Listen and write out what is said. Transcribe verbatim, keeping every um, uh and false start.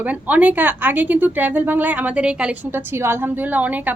অনেক আগে কিন্তু ট্রাভেল বাংলায় আমাদের এই কালেকশনটা ছিল, আলহামদুলিল্লাহ অনেক।